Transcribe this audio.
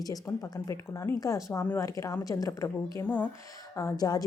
చేసుకొని పక్కన పెట్టుకున్నాను. ఇంకా స్వామివారికి రామచంద్ర ప్రభువుకేమో జాజి.